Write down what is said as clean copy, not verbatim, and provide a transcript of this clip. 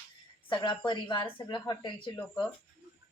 सगळा परिवार, सगळं हॉटेलचे लोक.